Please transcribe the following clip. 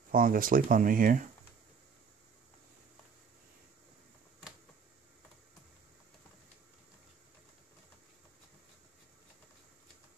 Falling asleep on me here.